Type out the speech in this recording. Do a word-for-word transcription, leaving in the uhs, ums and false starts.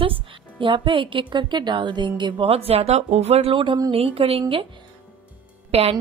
यहाँ पे एक एक करके डाल देंगे। बहुत ज़्यादा ओवरलोड हम नहीं करेंगे। पैन।